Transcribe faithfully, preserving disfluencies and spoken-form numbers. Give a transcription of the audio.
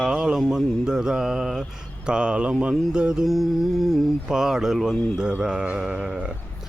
தாளம் வந்ததா, தாளம் வந்ததும் பாடல் வந்ததா.